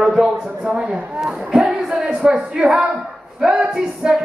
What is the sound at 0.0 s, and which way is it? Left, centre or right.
A man's voice, centre.